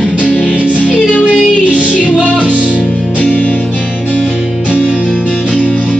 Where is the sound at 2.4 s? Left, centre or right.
Right.